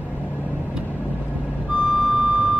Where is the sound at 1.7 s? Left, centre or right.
Centre.